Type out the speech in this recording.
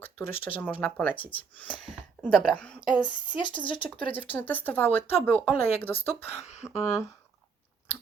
Który szczerze można polecić. Dobra, jeszcze z rzeczy, które dziewczyny testowały, to był olejek do stóp.